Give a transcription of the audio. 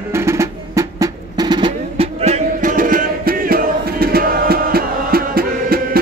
Dentro de ti.